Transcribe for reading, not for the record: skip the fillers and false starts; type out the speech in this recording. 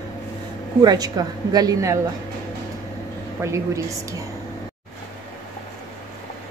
Курочка галинелла по-лигурийски.